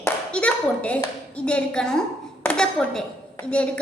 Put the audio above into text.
இதை போட்டு இதை எடுக்கணும், இதை போட்டு இதை எடுக்கணும்.